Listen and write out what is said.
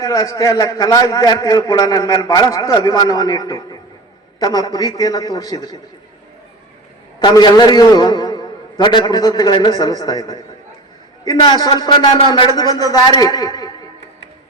ಅಷ್ಟೇ ಅಲ್ಲ, ಕಲಾ ವಿದ್ಯಾರ್ಥಿಗಳು ಕೂಡ ನನ್ನ ಮೇಲೆ ಬಹಳಷ್ಟು ಅಭಿಮಾನವನ್ನು ಇಟ್ಟು ತಮ್ಮ ಪ್ರೀತಿಯನ್ನು ತೋರಿಸಿದ್ರು. ತಮಗೆಲ್ಲರಿಗೂ ದೊಡ್ಡ ಕೃತಜ್ಞತೆಗಳನ್ನು ಸಲ್ಲಿಸ್ತಾ ಇದ್ದೆ. ಇನ್ನು ಸ್ವಲ್ಪ ನಾನು ನಡೆದು ಬಂದ ದಾರಿ.